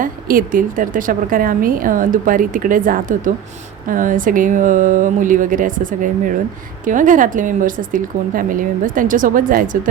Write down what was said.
येतील. तर तशा प्रकारे आम्ही दुपारी तिकडे जात होतो, सगळी मुली वगैरे असं सगळे मिळून किंवा घरातले मेंबर्स असतील कोण फॅमिली मेंबर्स त्यांच्यासोबत जायचो. तर.